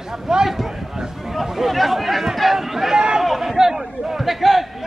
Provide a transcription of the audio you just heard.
Second.